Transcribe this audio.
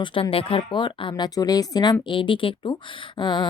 অনুষ্ঠান দেখার পর আমরা চলে এসেছিলাম এইদিকে একটু।